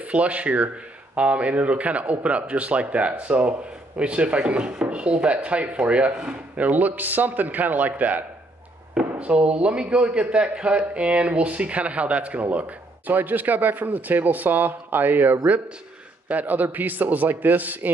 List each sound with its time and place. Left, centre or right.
0.0 s a man's voice: right